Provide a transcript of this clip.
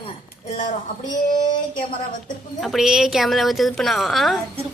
எல்லாரும் அப்படியே கேமரா திருப்புங்க. அப்படியே கேமராவை திருப்பினா.